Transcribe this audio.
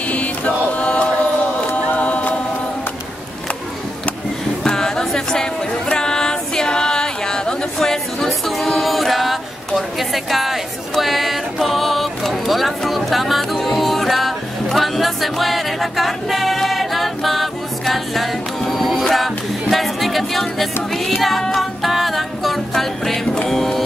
¿A dónde se fue su gracia y a dónde fue su dulzura? Porque se cae su cuerpo como la fruta madura. Cuando se muere la carne, el alma busca en la altura la explicación de su vida contada con tal premura.